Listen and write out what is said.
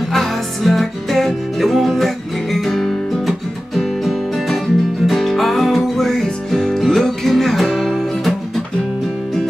Eyes like that, they won't let me in. Always looking out.